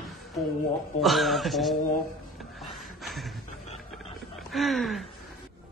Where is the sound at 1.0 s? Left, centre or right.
Centre.